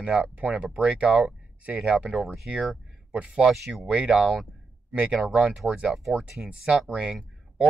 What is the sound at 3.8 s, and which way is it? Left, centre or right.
Speech, centre.